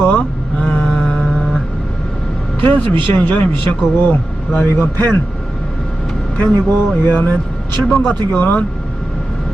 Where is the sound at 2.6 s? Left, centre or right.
Left.